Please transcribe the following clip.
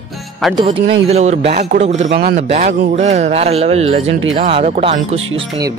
அடுத்து பார்த்தீங்கன்னா இதில் ஒரு பேக் கூட கொடுத்துருப்பாங்க. அந்த பேக்கும் கூட வேறு லெவல் லெஜெண்ட்ரி தான். அதை கூட அன்குஷ் யூஸ் பண்ணியிருப்பாங்க.